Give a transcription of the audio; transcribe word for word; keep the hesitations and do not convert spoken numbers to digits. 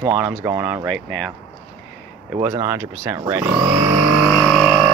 Quantum's going on right now. It wasn't a hundred percent ready.